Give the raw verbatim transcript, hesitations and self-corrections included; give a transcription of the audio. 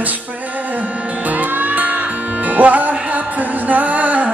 Best friend, what happens now?